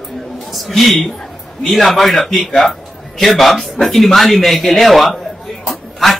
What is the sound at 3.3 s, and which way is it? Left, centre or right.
Speech, centre.